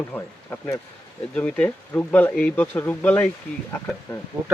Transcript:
হয় আপনার জমিতে রোগবালাই, এই বছর রোগবালাই কি? হ্যাঁ।